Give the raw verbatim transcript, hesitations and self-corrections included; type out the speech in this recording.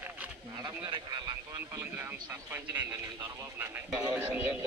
Madam గారు, ఇక్కడ లంకవానిపాలెం గ్రామ సర్పంచ్ అండి నేను, దొరబాబునండి. కావాల్సిందిగా.